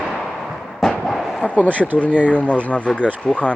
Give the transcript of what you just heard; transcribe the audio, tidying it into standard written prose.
A w bonusie turnieju można wygrać puchar.